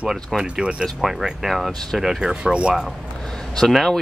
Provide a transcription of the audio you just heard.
What it's going to do at this point right now. I've stood out here for a while. So now we